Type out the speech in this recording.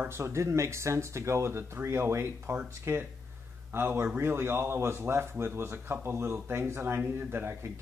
So it didn't make sense to go with the 308 parts kit, where really all I was left with was a couple little things that I needed that I could